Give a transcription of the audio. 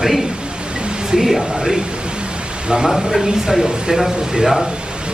Barrique. Sí, a Barrique. La más remisa y austera sociedad.